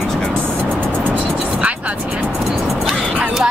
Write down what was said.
Skin. iCloud scan. I